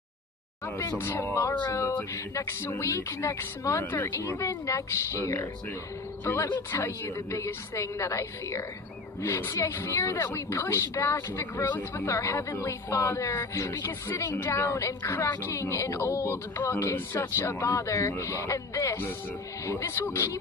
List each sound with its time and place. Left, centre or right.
0.9 s a woman's voice: left
3.8 s a woman's voice: left
16.8 s a woman's voice: left